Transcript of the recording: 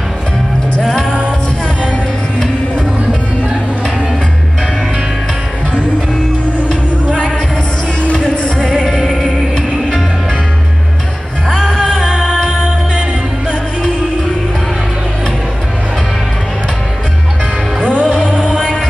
The doubts have been few. Ooh, I guess you could say I've been lucky. Oh, I